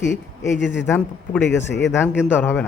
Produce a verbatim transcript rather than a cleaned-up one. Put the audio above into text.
এই যে যে ধান পুড়ে গেছে, এই ধান কিন্তু আর হবে না।